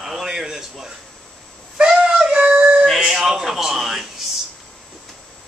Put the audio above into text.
I want to hear this. What? Failures! Hey, oh, come on. Jeez.